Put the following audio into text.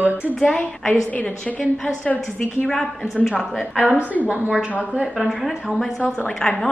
Today, I just ate a chicken pesto tzatziki wrap and some chocolate. I honestly want more chocolate, but I'm trying to tell myself that like I'm not